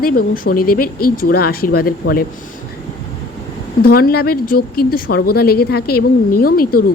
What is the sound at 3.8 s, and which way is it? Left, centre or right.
Speech, left.